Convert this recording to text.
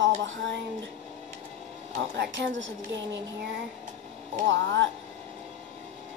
All behind. Oh, that Kansas is gaining here a lot.